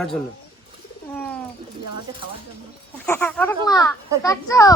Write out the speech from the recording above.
জন্য। দেখছো?